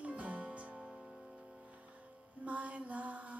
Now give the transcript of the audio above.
It, my love.